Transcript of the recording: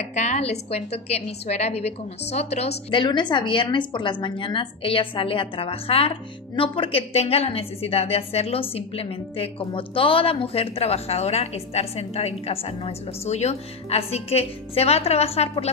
Acá les cuento que mi suegra vive con nosotros. De lunes a viernes por las mañanas ella sale a trabajar, no porque tenga la necesidad de hacerlo, simplemente como toda mujer trabajadora, estar sentada en casa no es lo suyo, así que se va a trabajar por las